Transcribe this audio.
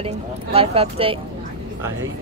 Life update. I hate.